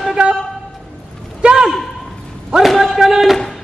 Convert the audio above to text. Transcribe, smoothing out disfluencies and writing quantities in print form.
Tegak. Jalan. Hormat kanan.